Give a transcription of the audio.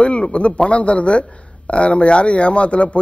தொழில் வந்து பணம் தருது, நம்ம யாரையும் ஏமாத்தல.